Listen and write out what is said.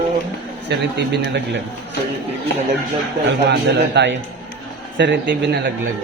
Sir TV nalaglag. Sir TV nalaglag daw. Kalmado lang tayo. Sir TV nalaglag.